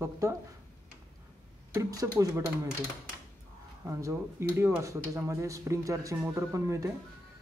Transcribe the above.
फक्त ट्रिपचं push button मिळते. आणि जो EDO असतो त्याच्यामध्ये स्प्रिंग चार्जची मोटर पण मिळते.